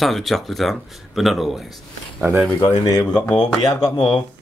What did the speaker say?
Sometimes with chocolate on, but not always. And then we got in here, we got more, we have got more.